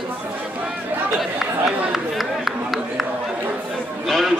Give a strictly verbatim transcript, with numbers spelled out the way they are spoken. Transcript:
Neun.